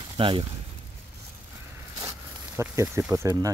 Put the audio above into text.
ได้อยู่ สัก 70% ได้